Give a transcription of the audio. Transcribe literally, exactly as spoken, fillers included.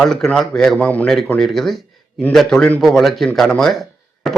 நாளுக்கு நாள் வேகமாக முன்னேறி கொண்டிருக்கிறது. இந்த தொழில்நுட்ப வளர்ச்சியின் காரணமாக.